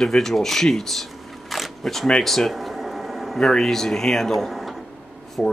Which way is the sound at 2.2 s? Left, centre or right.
Centre.